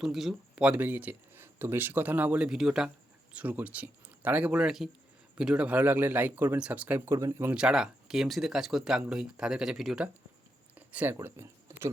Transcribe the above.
নতুন কিছু পদ বেরিয়েছে। তো বেশি কথা না বলে ভিডিওটা শুরু করছি। তার আগে বলে রাখি, ভিডিওটা ভালো লাগলে লাইক করবেন, সাবস্ক্রাইব করবেন এবং যারা কেএমসিতে কাজ করতে আগ্রহী তাদের কাছে ভিডিওটা শেয়ার করে দেবেন। তো চলুন।